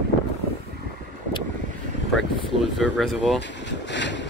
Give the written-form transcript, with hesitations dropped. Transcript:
Brake fluid reservoir.